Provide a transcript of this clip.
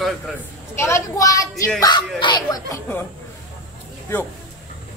Sekali lagi gua cipak. Gua Tiup.